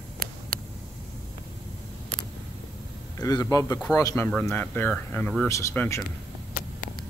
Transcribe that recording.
It is above the cross member in that there and the rear suspension.